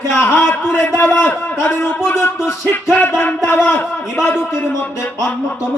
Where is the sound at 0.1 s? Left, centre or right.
Left.